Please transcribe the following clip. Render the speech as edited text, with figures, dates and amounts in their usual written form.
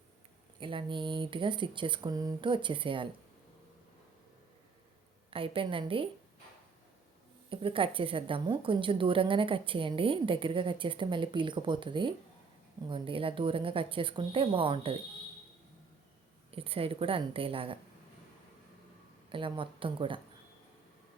ఇలా నీట్గా స్టిచ్ చేసుకుంటూ వచ్చేసేయాలి. అయిపోయిందండి. ఇప్పుడు కట్ చేసేద్దాము. కొంచెం దూరంగానే కట్ చేయండి, దగ్గరగా కట్ చేస్తే మళ్ళీ పీలుకుపోతుంది. ఇంకోండి, ఇలా దూరంగా కట్ చేసుకుంటే బాగుంటుంది. ఇటు సైడ్ కూడా అంతే, ఇలాగా ఇలా మొత్తం కూడా.